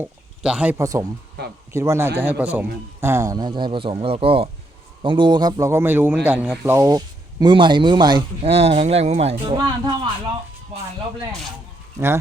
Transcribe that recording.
จะให้ผสม ครับ คิดว่าน่าจะให้ผสม น่าจะให้ผสมเราก็ ลองดูครับ เราก็ไม่รู้เหมือนกันครับ เรามือใหม่มือใหม่ครั้งแรกมือใหม่ ส่วนมากถ้าหว่านรอบแรกอะ นะ